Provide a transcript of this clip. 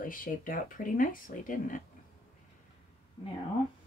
Shaped out pretty nicely, didn't it? Now,